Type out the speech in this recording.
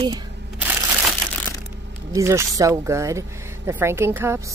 These are so good. The Frankencups.